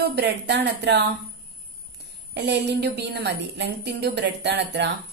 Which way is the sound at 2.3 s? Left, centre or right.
Right.